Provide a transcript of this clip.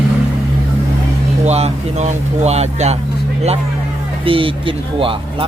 ถั่วพี่น้อง ถั่วจะรักดีกินถั่วรัก